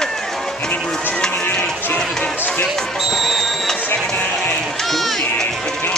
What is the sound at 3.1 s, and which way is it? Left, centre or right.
Music, centre.